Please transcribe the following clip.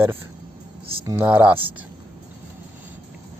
Snarast.